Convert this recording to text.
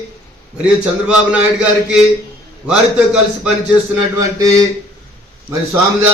మరియు చంద్రబాబు నాయుడు గారికి, వారితో కలిసి పనిచేస్తున్నటువంటి మరి స్వామిదాస్.